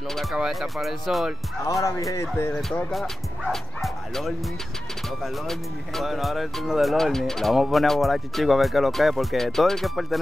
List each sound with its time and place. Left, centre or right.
0.1 s speech: centre
1.7 s speech: left
2.9 s bow-wow: centre
5.2 s speech: centre